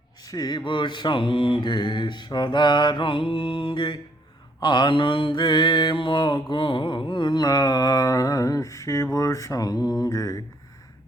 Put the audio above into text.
শিব সঙ্গে সদা রঙ্গে আনন্দে মগনা, শিব সঙ্গে।